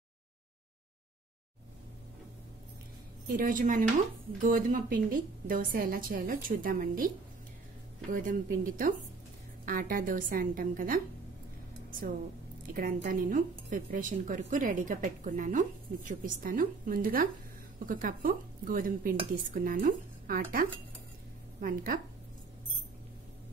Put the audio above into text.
ఈరోజు మనము గోధుమ పిండి దోశ ఎలా చేయాలో చూద్దామండి. గోధుమ పిండితో ఆటా దోశ అంటాం కదా. సో ఇక్కడంతా నేను ప్రిపరేషన్ కొరకు రెడీగా పెట్టుకున్నాను, మీకు చూపిస్తాను. ముందుగా ఒక కప్పు గోధుమ పిండి తీసుకున్నాను, ఆటా 1 కప్.